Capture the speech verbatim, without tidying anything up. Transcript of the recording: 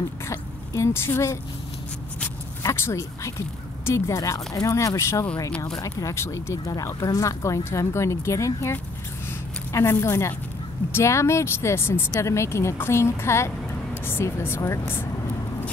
Cut into it. Actually, I could dig that out. I don't have a shovel right now, but I could actually dig that out, but I'm not going to. I'm going to get in here and I'm going to damage this instead of making a clean cut. See if this works.